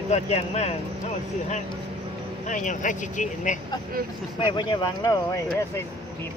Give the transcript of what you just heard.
ตอนย่างมาเฮาซื้อห้าหยังห้าจิจิเห็นไหม ไม่พยาวังแล้วไว้แล้วใส่บีบ